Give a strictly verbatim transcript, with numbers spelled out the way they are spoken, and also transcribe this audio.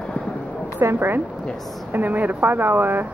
San Fran. Yes. And then we had a five hour